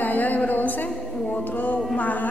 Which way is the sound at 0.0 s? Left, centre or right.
Left.